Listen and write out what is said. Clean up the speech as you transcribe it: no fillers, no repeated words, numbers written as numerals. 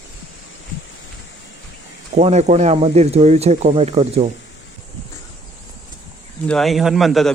કોણે કોણે આ મંદિર જોયું છે કોમેન્ટ કરજો. જો અહીં હનુમાન દાદા.